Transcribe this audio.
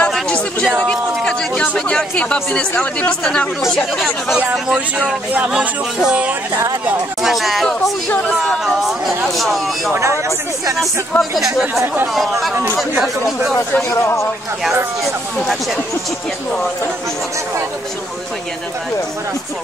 Takže se můžeme taky potkat, že děláme nějaký babinec, ale kdybyste náhodou Já můžu furt, ano. Bohužel. Takže určitě to.